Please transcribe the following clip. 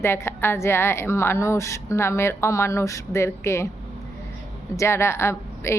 দেখা যায় মানুষ নামের অমানুষদেরকে, যারা এই।